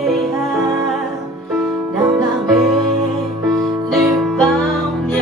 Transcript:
ဟာ နောင်လာမယ့်နှစ်ပေါင်းမ